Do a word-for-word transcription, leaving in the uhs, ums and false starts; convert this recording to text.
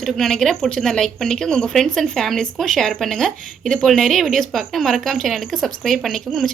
நினைக்கிறேன். பிடிச்சிருந்தா லைக் பண்ணிக்கோங்க. உங்கள் ஃப்ரெண்ட்ஸ் அண்ட் ஃபேமிலிஸ்க்கும் ஷேர் பண்ணுங்கள். இது போல் நிறைய வீடியோஸ் பார்க்க மறக்காம சேனலுக்கு சப்ஸ்கிரைப் பண்ணிக்கோங்க. நம்ம.